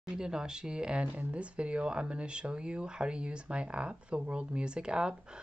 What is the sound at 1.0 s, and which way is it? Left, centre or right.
Speech, right.